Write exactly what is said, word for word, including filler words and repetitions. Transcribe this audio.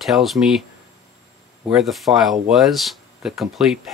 Tells me where the file was, the complete